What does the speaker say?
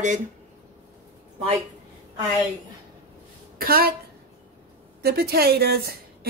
Like, I cut the potatoes.